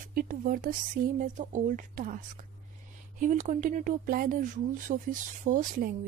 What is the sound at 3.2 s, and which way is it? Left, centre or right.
A woman's voice, right.